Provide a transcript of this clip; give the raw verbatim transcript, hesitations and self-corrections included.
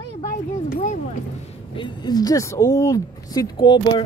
Why you buy this gray one? It's just old seat cover.